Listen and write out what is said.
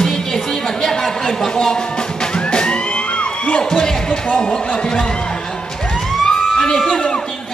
ดีเจซีบัดเมียบานเอิญประกอบ ลูกผู้แรกทุกพอหกแล้วพี่น้อง อันนี้คือเรื่องจริง